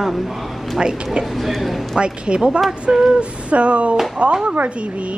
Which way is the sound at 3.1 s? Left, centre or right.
Right.